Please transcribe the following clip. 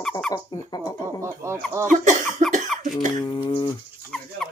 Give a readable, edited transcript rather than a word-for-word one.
ออกออก ออกออกออก อืม